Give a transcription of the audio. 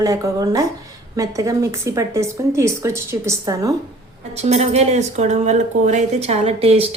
లేకోకుండా మెత్తగా మిక్సీ పట్టేసుకుని తీసుకొచ్చి చూపిస్తాను. పచ్చిమిరపకాయలు వేసుకోవడం వల్ల కూర అయితే చాలా టేస్ట్.